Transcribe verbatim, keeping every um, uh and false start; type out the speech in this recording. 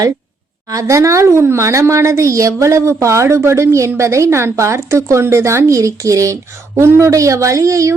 அதனால் உன் மனமானது எவ்வளவு பாடுபடும் என்பதை நான் பார்த்து கொண்டுதான் இருக்கிறேன். உன்னுடைய வலியையும்.